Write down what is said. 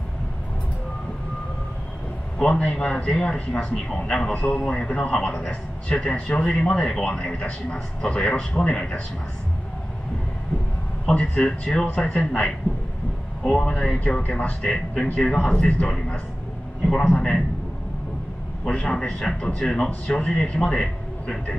ご案内は JR 東日本長野総合役の浜田です。終点塩尻までご案内をいたします。どうぞよろしくお願いいたします。本日、中央西線内、大雨の影響を受けまして運休が発生しております。このため、ご乗車の列車途中の塩尻駅まで運転。